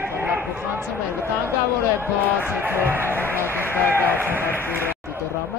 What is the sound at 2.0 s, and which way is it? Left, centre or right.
Speech, right.